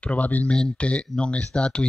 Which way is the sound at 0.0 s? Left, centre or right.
Left.